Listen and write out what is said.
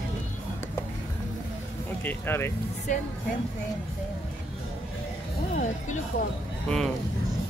Ok, allez. Same, same, same, same. Ah, que le quoi.